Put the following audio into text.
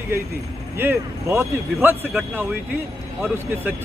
गई थी। ये बहुत ही विभत्स घटना हुई थी और उसकी सच्चाई।